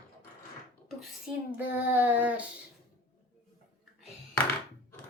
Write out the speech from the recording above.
Bu Cinder.